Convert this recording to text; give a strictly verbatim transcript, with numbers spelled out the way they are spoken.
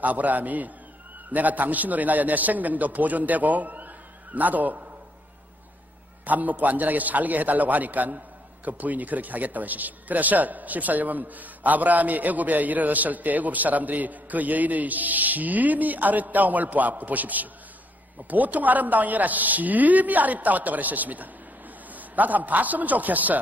아브라함이 내가 당신으로 인하여 내 생명도 보존되고 나도 밥 먹고 안전하게 살게 해달라고 하니까 그 부인이 그렇게 하겠다고 했었습니다. 그래서 십사 절 보면 아브라함이 애굽에 이르렀을 때 애굽 사람들이 그 여인의 심히 아름다움을 보았고, 보십시오. 보통 아름다움이 아니라 심히 아름다웠다고 그랬었습니다. 나도 한번 봤으면 좋겠어.